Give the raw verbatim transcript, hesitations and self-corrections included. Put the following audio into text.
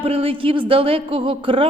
Прилетів з далекого краю.